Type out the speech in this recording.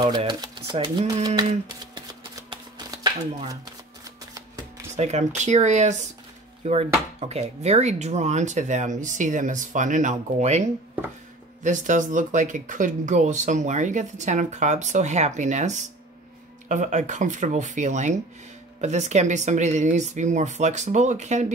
It. It's like, one more. It's like, I'm curious. You are, okay, very drawn to them. You see them as fun and outgoing. This does look like it could go somewhere. You get the Ten of Cups, so happiness, a comfortable feeling. But this can be somebody that needs to be more flexible. It can be.